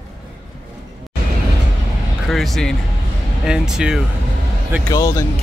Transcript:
Cruising into the Golden